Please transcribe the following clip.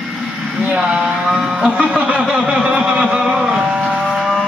にゃー。